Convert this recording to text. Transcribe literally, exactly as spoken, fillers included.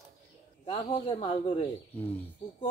গাভো যে মাল ধরে। হুম।